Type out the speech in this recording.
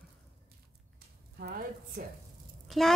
Katze.